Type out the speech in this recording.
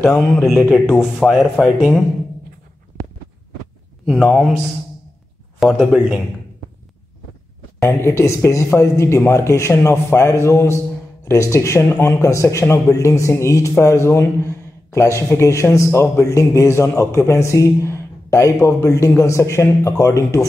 Term related to firefighting norms for the building, and it specifies the demarcation of fire zones, restriction on construction of buildings in each fire zone, classifications of building based on occupancy, type of building construction according to